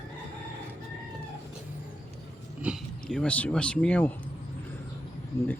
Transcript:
Iwas, iwas, miyaw. Hindi.